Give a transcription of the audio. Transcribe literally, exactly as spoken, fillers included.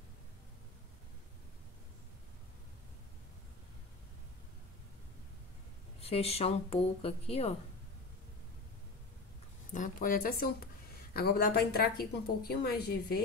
Fechar um pouco aqui, ó. Dá, pode até ser um... Agora dá pra entrar aqui com um pouquinho mais de